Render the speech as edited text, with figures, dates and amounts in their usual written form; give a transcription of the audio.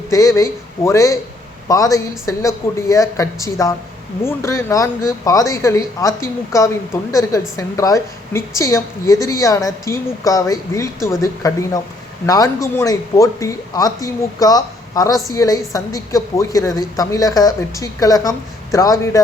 தேவை ஒரே பாதையில் செல்லக்கூடிய கட்சி தான். 3, 4 பாதைகளில் அதிமுகவின் தொண்டர்கள் சென்றால் நிச்சயம் எதிரியான திமுகவை வீழ்த்துவது கடினம். 4 முனை போட்டி அதிமுக அரசியலை சந்திக்கப் போகிறது. தமிழக வெற்றிக்கழகம் திராவிட.